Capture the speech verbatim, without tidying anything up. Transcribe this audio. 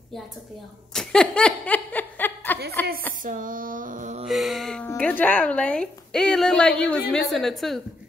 Yeah, I took the L. This is so... Good job, Lane. It looked like you was missing a tooth.